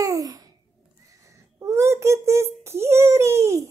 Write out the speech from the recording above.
Look at this cutie.